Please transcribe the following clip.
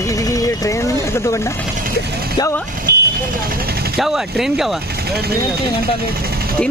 ये ट्रेन मतलब 2 घंटा क्या हुआ, क्या हुआ ट्रेन, क्या हुआ? 3 घंटा लेट। 3।